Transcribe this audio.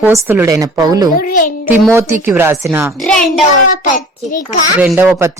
అపోస్తలుడైన పౌలు తిమోతికి వ్రాసిన రెండవ పత్రిక. రెండవ పత్రిక.